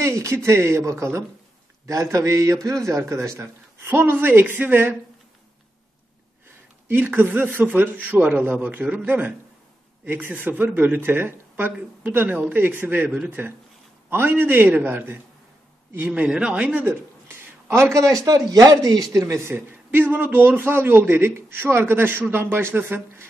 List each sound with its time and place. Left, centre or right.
0.0 s a man's voice: right
3.9 s a man's voice: right
6.9 s a man's voice: right
16.1 s speech: centre
16.5 s a man's voice: right
16.8 s a man's voice: right
19.1 s a man's voice: right
19.5 s a man's voice: right